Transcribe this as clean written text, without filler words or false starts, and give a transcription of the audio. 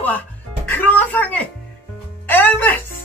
はクロワッサンにエルメス。